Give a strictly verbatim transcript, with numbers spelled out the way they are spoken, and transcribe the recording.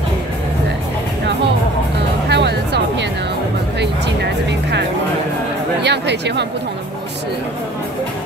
对，然后呃，拍完的照片呢，我们可以进来这边看，一样可以切换不同的模式。